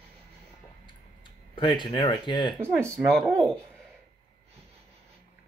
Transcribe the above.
Pretty generic, yeah. There's no smell at all.